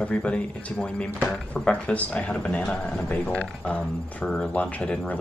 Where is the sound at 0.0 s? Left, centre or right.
Centre.